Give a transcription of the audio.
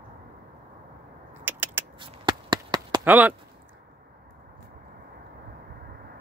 Come on.